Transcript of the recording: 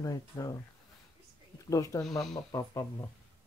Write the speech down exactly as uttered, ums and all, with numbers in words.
Night na. Close na mama, papa mo.